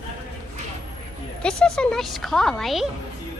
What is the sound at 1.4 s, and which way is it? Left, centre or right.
A woman's voice, centre.